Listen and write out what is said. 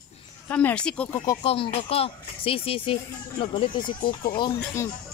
Come here, si Coco, Coco, Coco. Si, si, si. Look, galit si Coco, oh.